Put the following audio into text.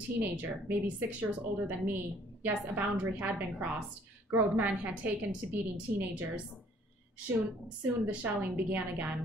Teenager, maybe 6 years older than me. Yes, a boundary had been crossed. Grown men had taken to beating teenagers. Soon the shelling began again.